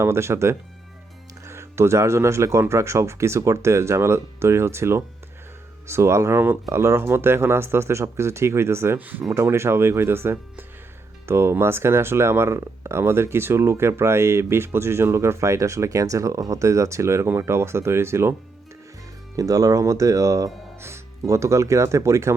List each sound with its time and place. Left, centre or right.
0.0 s speech: right
9.0 s speech: right
9.3 s speech: right
19.4 s speech: right